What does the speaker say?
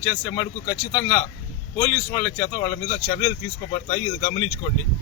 చేసే మటుకు ఖచ్చితంగా పోలీసు వాళ్ళ చేత వాళ్ళ మీద చర్యలు తీసుకోబడతాయి. ఇది గమనించుకోండి.